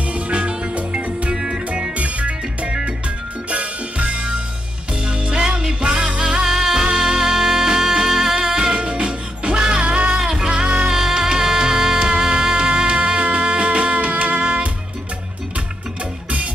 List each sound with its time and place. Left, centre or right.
0.1 s music: right
1.3 s music: centre
2.0 s music: right
10.1 s music: right